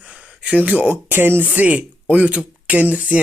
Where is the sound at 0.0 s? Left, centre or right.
Right.